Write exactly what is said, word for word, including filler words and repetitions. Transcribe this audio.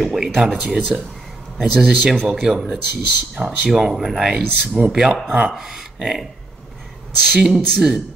伟大的觉者。哎，这是仙佛给我们的期许啊！希望我们来以此目标啊，哎，亲自。